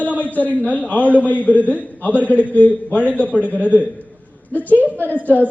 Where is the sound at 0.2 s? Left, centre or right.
Left.